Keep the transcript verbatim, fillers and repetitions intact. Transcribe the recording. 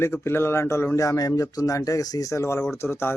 పిల్లలు అలాంటి వాళ్ళు ఉండి ఆమె ఏం చెప్తుందంటే సీసాలు వాళ్ళు కొడుతురు. తాగు.